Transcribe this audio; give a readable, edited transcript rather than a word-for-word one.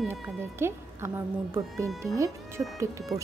আমি আপনাদেরকে আমার মুডবোর্ড পেন্টিংয়ের ছোট্ট একটি।